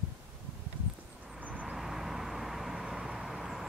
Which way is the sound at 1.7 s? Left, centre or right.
Centre.